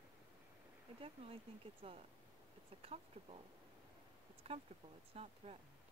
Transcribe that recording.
I definitely think it's comfortable, it's not threatened.